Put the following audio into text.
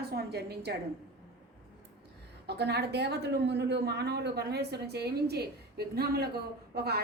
స్వామి జన్మించాడు. ఒకనాడు దేవతలు, మునులు, మానవులు పరమేశ్వరుని సేవించి విఘ్నములకు ఒక